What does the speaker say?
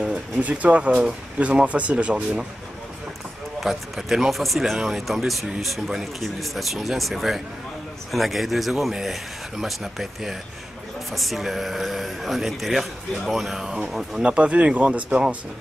Une victoire plus ou moins facile aujourd'hui, non? Pas tellement facile, hein. On est tombé sur une bonne équipe du Stade Tunisien, c'est vrai. On a gagné 2-0, mais le match n'a pas été facile à l'intérieur. Mais bon, on n'a pas vu une grande espérance.